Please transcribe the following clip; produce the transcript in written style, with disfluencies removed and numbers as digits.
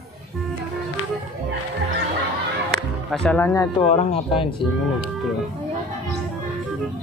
Masalahnya itu orang ngapain sih ngono gitu loh.